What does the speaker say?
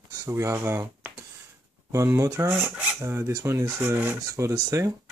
So we have one motor. This one is for the sail.